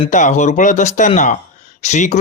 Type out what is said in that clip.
जनता होरपळत असताना. श्रीकृष्ण.